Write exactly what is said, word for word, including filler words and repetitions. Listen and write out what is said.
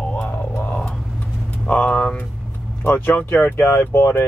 Wow, wow. Um, oh, junkyard guy bought a.